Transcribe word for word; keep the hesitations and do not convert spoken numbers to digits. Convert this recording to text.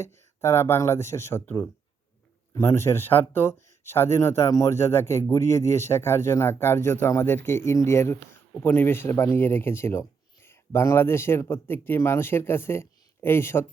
তারা বাংলাদেশের শত্রু। মানুষের স্বার্থ, স্বাধীনতা, মর্যাদাকে গুড়িয়ে দিয়ে শেখ হাসিনা কার্যত আমাদেরকে ইন্ডিয়ার উপনিবেশ বানিয়ে রেখেছিল। বাংলাদেশের প্রত্যেকটি মানুষের কাছে এই সত্য।